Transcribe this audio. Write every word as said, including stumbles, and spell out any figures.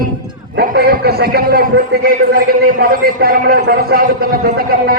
ముప్పై ఒక్క సెకండ్లో పూర్తి చేయడం జరిగింది. మొదటి స్థానంలో కొనసాగుతున్న జత కన్నా.